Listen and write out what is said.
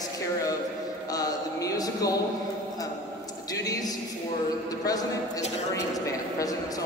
Care of the musical duties for the president is the Marines Band. President's